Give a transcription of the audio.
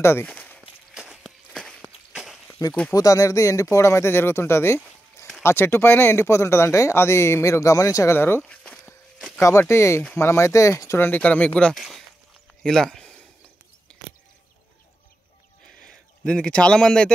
ఉంటుంది. మీకు పూత అనేది ఎండిపోవడం అయితే జరుగుతుంటుంది. ఆ చెట్టు పైన ఎండిపోతుంటుంది, అంటే అది మీరు గమనించగలరు. కాబట్టి మనమైతే చూడండి ఇక్కడ మీకు కూడా ఇలా దీనికి చాలామంది అయితే.